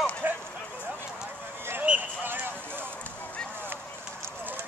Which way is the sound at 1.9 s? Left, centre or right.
Right.